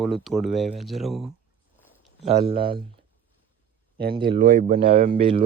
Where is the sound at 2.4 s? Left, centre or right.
Right.